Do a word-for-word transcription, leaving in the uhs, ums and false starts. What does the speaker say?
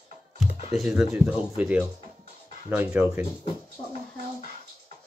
This is literally the whole video. I'm not even joking. What the hell?